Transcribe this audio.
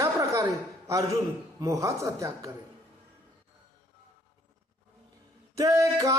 प्रकारे अर्जुन मोहाचा त्याग करेल. ते.